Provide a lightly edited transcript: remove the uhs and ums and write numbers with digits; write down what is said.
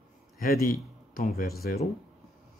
هادي tend vers zéro.